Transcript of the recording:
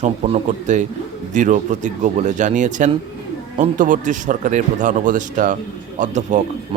সম্পন্ন করতে দৃঢ় প্রতিজ্ঞ বলে জানিয়েছেন অন্তর্বর্তী সরকারের প্রধান উপদেষ্টা অধ্যাপক।